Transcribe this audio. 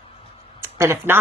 And if not,